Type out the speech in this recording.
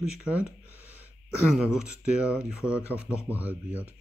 Möglichkeit. Dann wird die Feuerkraft nochmal halbiert.